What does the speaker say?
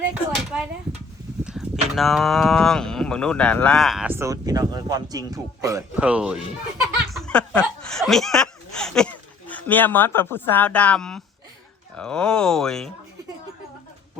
ได้ถ้วยไปนะ พี่น้องเบิ่งดูน่ะ ล่าสุดพี่น้องเอ้ย ความจริงถูกเปิดเผย เมียมอสกับผู้สาวดำ โอ้ย